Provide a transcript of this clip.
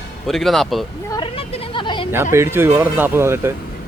1 kilo 40. ഞാൻ പേടിച്ചു പോയി, ഒരെണ്ണത്തിന് 40 പറഞ്ഞിട്ട്.